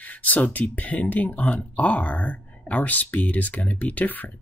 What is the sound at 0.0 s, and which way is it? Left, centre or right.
Speech, left.